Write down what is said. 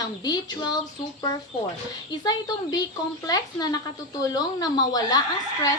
Ng B12 Super 4. Isa itong B-complex na nakatutulong na mawala ang stress.